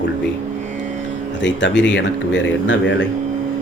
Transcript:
கொள்வேன். அதை தவிர எனக்கு வேறு என்ன வேலை?